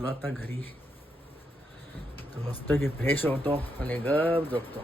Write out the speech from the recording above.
आता घरी तर मस्त की फ्रेश होतो आणि गप झोपतो.